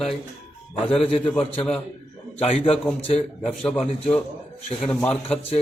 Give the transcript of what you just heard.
নাই, বাজারে যেতে পারছে না, চাহিদা কমছে, ব্যবসা বাণিজ্য সেখানে মার খাচ্ছে।